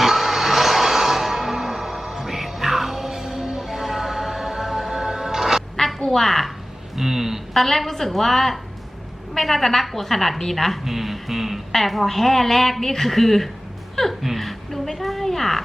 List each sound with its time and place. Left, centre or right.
0.0 s music: centre
5.7 s a sound: centre
6.1 s a woman's voice: centre
6.9 s a sound: centre
7.5 s a woman's voice: centre
10.8 s speech: centre
12.0 s a woman's voice: centre
13.9 s music: centre
14.2 s a sound: centre